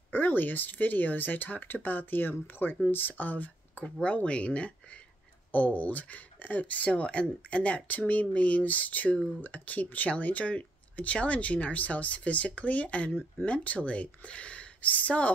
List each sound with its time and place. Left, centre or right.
0.1 s speech: left